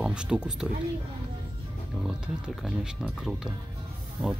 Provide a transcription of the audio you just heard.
Вам штуку стоит. Вот это, конечно, круто. Вот.